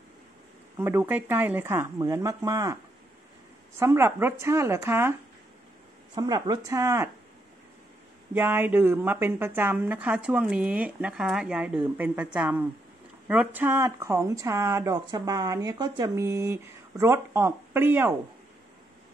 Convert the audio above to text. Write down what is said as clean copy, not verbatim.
มาดูใกล้ๆเลยค่ะ เหมือนมากๆสำหรับรสชาติเหรอคะ สำหรับรสชาติ ยายดื่มมาเป็นประจำนะคะ ช่วงนี้นะคะ ยายดื่มเป็นประจำ รสชาติของชาดอกชบาเนี่ยก็จะมีรสออกเปรี้ยว